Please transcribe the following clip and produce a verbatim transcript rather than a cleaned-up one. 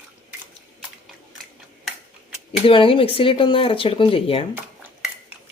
ഇത് വേണമെങ്കിൽ മിക്സിയിലിട്ടൊന്ന് അരച്ചെടുക്കുകയും ചെയ്യാം.